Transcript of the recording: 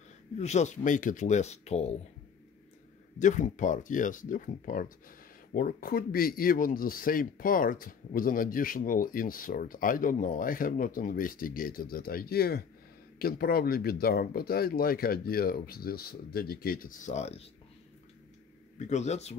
You just make it less tall. Different part, yes, different part. Or it could be even the same part with an additional insert. I don't know. I have not investigated that idea. Can probably be done, but I like idea of this dedicated size, because that's